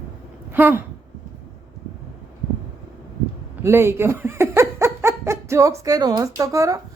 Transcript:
હા, લે કે જોક્સ કર્યો, હસતો ખરો.